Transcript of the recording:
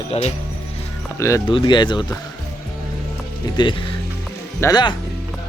अरे, आपल्याला दूध घ्यायचं होतं इथे. दादा.